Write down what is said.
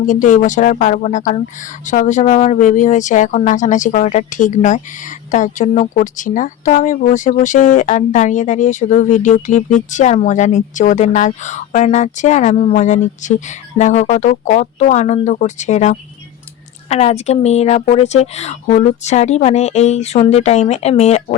কিন্তু এই বছর আর পারবো না, কারণ সবে সবে আমার বেবি হয়েছে, এখন নাচানাচি করাটা ঠিক নয়, তার জন্য করছি না। তো আমি বসে বসে আর দাঁড়িয়ে দাঁড়িয়ে শুধু ভিডিও ক্লিপ নিচ্ছি আর মজা নিচ্ছি। ওদের নাচ, ওরা নাচছে আর আমি মজা নিচ্ছি। দেখো কত কত আনন্দ করছে এরা। আর আজকে মেয়েরা পরেছে হলুদ শাড়ি, মানে এই সন্ধ্যে টাইমে মেয়ে।